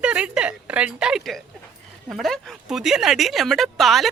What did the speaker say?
റെഡായിട്ട് നമ്മുടെ പുതിയ നടി, നമ്മുടെ.